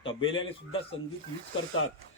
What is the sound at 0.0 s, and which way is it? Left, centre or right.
Speech, centre.